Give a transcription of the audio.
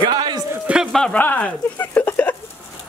Guys, pimp my ride.